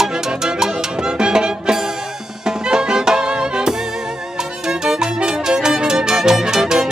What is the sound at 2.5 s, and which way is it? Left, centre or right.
Music, centre.